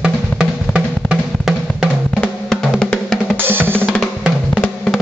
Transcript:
(no speech)